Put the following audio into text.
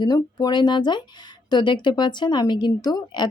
যেন পড়ে না যায়। তো দেখতে পাচ্ছেন আমি কিন্তু।